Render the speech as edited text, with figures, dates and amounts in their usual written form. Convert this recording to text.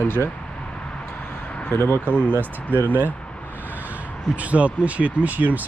Bence. Şöyle bakalım lastiklerine. 360 70 28.